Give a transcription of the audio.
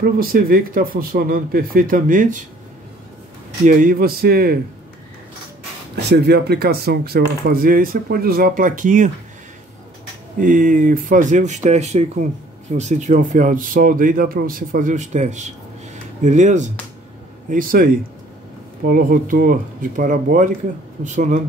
Para você ver que está funcionando perfeitamente. E aí você vê a aplicação que você vai fazer, aí você pode usar a plaquinha e fazer os testes aí com, se você tiver um ferro de solda aí, dá para você fazer os testes. Beleza? É isso aí. Polorotor de parabólica funcionando.